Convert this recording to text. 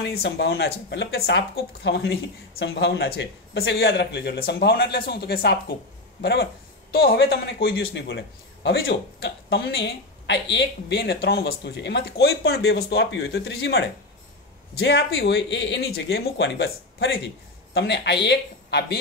સંભાવના છે, મતલબ કે સાપકૂપ થવાની સંભાવના છે. બસ એવું યાદ રાખી લેજો. એટલે સંભાવના એટલે શું? તો કે સાપકૂપ, બરાબર? તો હવે તમને કોઈ દિવસ નહીં ભૂલે. હવે જો તમને આ 1, 2 ને 3 વસ્તુ છે, એમાંથી કોઈ પણ બે વસ્તુ આપી હોય તો ત્રીજી મળે. જે આપી હોય એ એની જગ્યાએ મૂકવાની. બસ. ફરીથી તમને આ 1, આ 2.